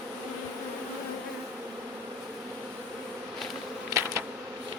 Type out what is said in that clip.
(no speech)